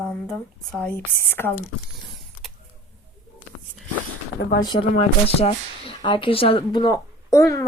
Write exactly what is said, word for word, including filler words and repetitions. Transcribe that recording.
Sahipsiz kaldım. Hadi başlayalım arkadaşlar. Arkadaşlar, buna on.